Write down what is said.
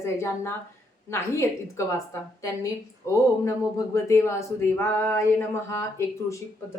आहे. ज्यांना नाही येत इतकं वाचता त्यांनी ओम नमो भगवते वासुदेवाय नमः एक तुळशी पत्र.